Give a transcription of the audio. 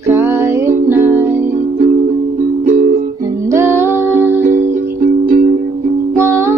Cry at night, and I.